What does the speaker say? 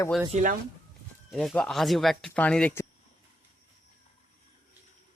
বসেছিলাম, দেখো আজব একটা প্রাণী দেখতে।